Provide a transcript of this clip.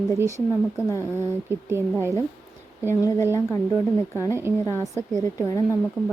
അന്തരീക്ഷം നമുക്ക് കിട്ടി. എന്തായാലും ഞങ്ങളിതെല്ലാം കണ്ടുകൊണ്ട് നിൽക്കുകയാണ്. ഇനി റാസ കയറിയിട്ട് വേണം നമുക്കും.